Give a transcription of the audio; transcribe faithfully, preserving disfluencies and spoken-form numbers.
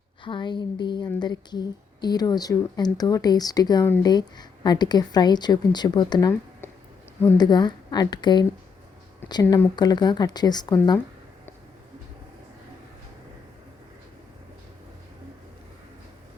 Hi అండి అందరికీ. ఈరోజు ఎంతో టేస్టీగా ఉండే అరటికాయ ఫ్రై చూపించబోతున్నాం. ముందుగా అరటికాయ చిన్న ముక్కలుగా కట్ చేసుకుందాం.